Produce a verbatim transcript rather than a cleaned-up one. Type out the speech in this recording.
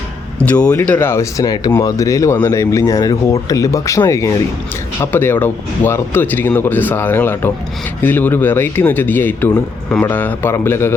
ജോലിയുടെ ഒരു ആവശ്യത്തിനായിട്ട് മധുരയിൽ വന്ന ടൈമിൽ ഞാനൊരു ഹോട്ടലിൽ ഭക്ഷണം കഴിക്കാൻ കയറി. അപ്പോൾ ദേ അവിടെ വറുത്ത് വെച്ചിരിക്കുന്ന കുറച്ച് സാധനങ്ങളാട്ടോ. ഇതിൽ ഒരു വെറൈറ്റി എന്ന് വെച്ചാൽ ഈ ഐറ്റമാണ് നമ്മുടെ പറമ്പിലൊക്കെ.